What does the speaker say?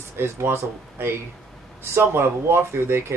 wants a somewhat of a walkthrough, they